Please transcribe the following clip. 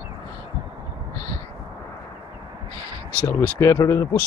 Shall we scare her in the bush?